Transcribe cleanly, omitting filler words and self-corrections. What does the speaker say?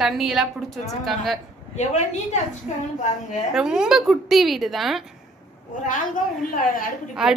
தண்ணி எல்லாம் புடிச்சு வச்சிருக்காங்க. எவ்வளவு நீட்டா வச்சிருக்காங்கன்னு பாருங்க. ரொம்ப குட்டி வீடு தான். ஒரு ஆள் தான் உள்ள அடுப்படி.